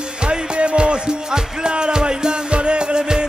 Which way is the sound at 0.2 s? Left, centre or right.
Right.